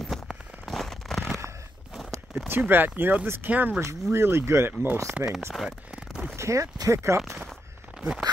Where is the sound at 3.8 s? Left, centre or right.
Right.